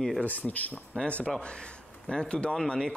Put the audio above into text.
resnično. Ne, se pravi, ne, tudi on ima neko